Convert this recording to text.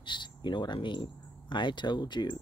You know what I mean? I told you.